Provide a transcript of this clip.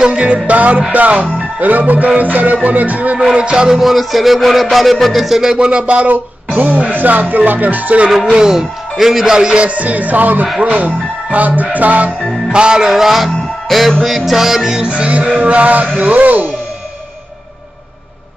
Gonna get it about. And I'm gonna say they wanna cheat on the chop, they wanna say they want about it, but they say they want a bottle. Boom, shaka like a in the room. Anybody else sees on the broom. Hot the top, hot the rock. Every time you see the rock, oh.